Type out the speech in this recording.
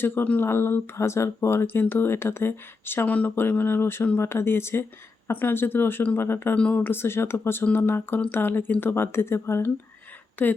কিছুক্ষণ লাল লাল ভাজার পর কিন্তু এটাতে সামান্য পরিমাণে রসুন বাটা দিয়েছে। আপনার যদি রসুন বাটাটা নুডলসের সাথে পছন্দ না করেন তাহলে কিন্তু বাদ দিতে পারেন। তো।